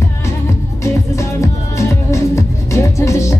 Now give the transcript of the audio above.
This is our motto. Your time to shine.